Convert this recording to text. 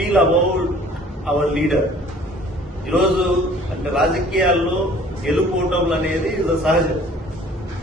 Feel about our leader. ఈరోజు అంటే రాజకీయాల్లో గెలుపోటములు అనేది సహజం.